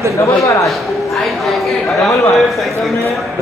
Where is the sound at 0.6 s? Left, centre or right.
Centre.